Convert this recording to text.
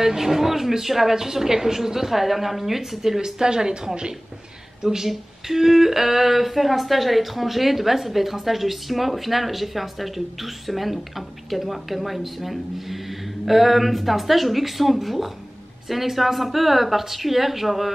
Du coup, je me suis rabattue sur quelque chose d'autre à la dernière minute, c'était le stage à l'étranger. Donc j'ai pu faire un stage à l'étranger. De base, ça devait être un stage de 6 mois. Au final, j'ai fait un stage de 12 semaines, donc un peu plus de 4 mois, 4 mois et une semaine. C'était un stage au Luxembourg. C'est une expérience un peu particulière, genre.